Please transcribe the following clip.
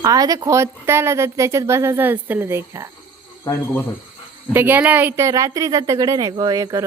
हा, ते खोदताला तर त्याच्यात बसायचं असतं देखा. काय नको बसायचं. ते गेल्या इथे रात्रीचा तगडे नाही गो हे करू.